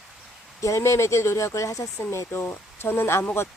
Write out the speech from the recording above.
열매 맺을 노력을 하셨음에도 저는 아무것도.